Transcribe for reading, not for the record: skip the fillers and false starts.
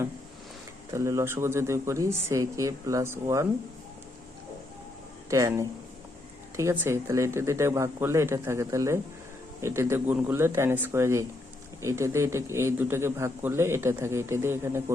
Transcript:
তাহলে লসাগু যদি করি, sec A plus one tan A, ঠিক আছে? তাহলে এটা দিয়ে এটা ভাগ করলে এটা থাকে। তাহলে এটা দিয়ে গুণ করলে ট্যান স্কোয়ার এ। এটা দিয়ে এটা, এই দুটাকে ভাগ করলে এটা থাকে। এটা দিয়ে এখানে।